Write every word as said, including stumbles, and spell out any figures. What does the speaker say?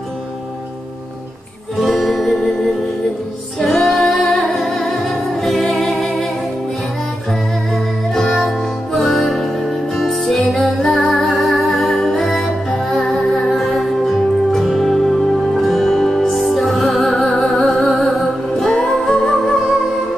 There's a land that I've heard of once in a lullaby. Somewhere.